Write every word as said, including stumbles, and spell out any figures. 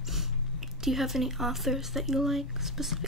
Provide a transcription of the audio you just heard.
Do you have any authors that you like specifically?